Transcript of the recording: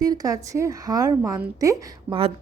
কাছে হার মানতে বাধ্য।